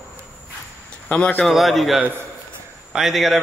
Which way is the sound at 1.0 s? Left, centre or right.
Centre.